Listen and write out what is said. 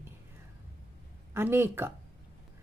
ಅನೇಕ.